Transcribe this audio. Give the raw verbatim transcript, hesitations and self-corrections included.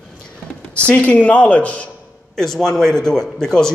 Seeking knowledge is one way to do it, because